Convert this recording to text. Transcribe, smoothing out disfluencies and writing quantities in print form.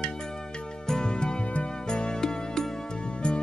(no speech)